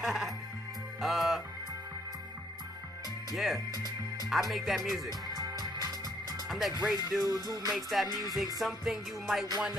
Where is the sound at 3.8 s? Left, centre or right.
Right.